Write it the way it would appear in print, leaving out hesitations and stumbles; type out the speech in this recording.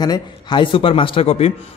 এখানে high super master copy.